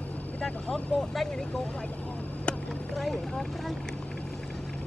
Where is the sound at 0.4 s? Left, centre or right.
Left.